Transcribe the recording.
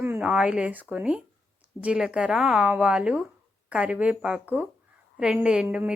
Oil వేసుకొని జీలకర్ర, ఆవాలు, కరివేపాకు, 2 ఎండుమిర్చి.